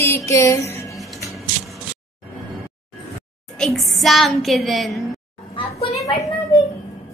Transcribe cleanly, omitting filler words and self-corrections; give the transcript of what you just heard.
के एग्जाम के दिन आपको नहीं पढ़ना अभी।